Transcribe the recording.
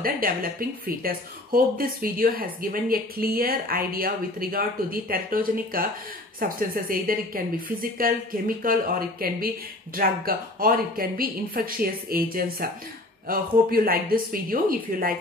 The developing fetus. Hope this video has given a clear idea with regard to the teratogenic substances. Either it can be physical, chemical, or it can be drug, or it can be infectious agents. Hope you like this video. If you like